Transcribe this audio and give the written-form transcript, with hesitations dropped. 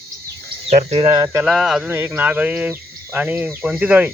तर त्याला अजून एक नागअळी आणि कोणतीच अळी.